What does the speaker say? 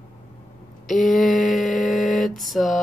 It's a